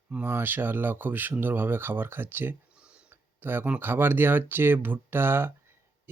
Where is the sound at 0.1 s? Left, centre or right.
Right.